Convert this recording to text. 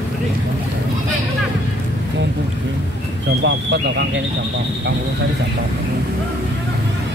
Nunggu jam 4 lah Kang, kene jam 4. Kang Sari jam 4.